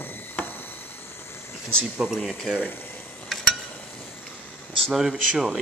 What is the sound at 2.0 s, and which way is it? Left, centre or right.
Speech, centre.